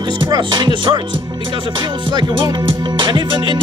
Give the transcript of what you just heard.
This cross in his heart because it feels like a wound. And even in